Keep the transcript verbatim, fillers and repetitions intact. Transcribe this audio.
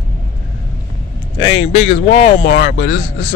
It ain't big as Walmart, but it's, it's